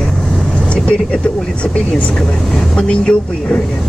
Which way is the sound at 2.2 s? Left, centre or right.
Centre.